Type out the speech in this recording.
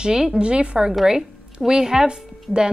G for gray. We have then